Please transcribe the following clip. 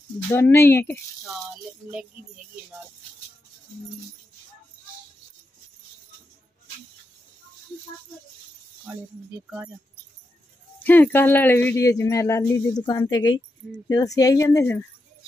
दोनों ही है कि? हाँ, लेगी भी हैगी नाल। काले रंग दी कार। कल वाले वीडियो च मैं लाली दी दुकान ते गई, जदों असीं आई जांदे सी ना।